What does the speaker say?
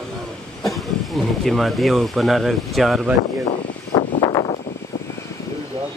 नीचे मादी है, ऊपर नर, चार बाजी है।